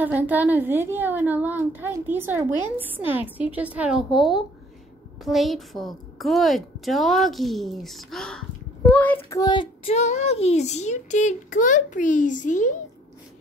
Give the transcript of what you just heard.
Haven't done a video in a long time. These are Wind Snacks. You just had a whole plateful. Good doggies. What good doggies. You did good, Breezy.